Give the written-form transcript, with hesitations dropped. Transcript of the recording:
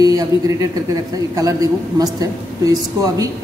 अभी ग्रेटेड करके रखा है, ये कलर देखो मस्त है। तो इसको अभी।